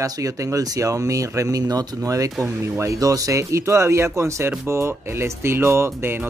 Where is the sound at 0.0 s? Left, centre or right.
Right.